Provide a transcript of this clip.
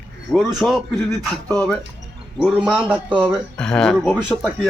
গরু সব কিছু দিয়ে থাকতে হবে, গরুর মান থাকতে হবে, গরুর ভবিষ্যৎটা কি।